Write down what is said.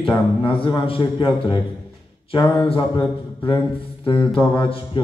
Witam, nazywam się Piotrek. Chciałem zaprezentować.